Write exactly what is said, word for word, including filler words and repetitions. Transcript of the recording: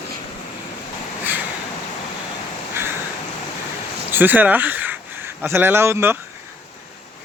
చూసారా అసలు ఎలా ఉందో?